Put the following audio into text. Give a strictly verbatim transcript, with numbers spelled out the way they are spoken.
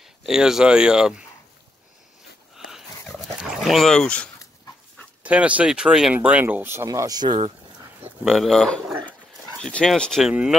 Is a uh, one of those Tennessee tree and brindles. I'm not sure, but uh, she tends to